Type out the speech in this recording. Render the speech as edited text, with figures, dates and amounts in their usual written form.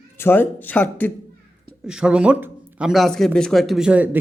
6, 7টি সর্বমোট। আমরা আজকে বেশ কয়েকটি বিষয়।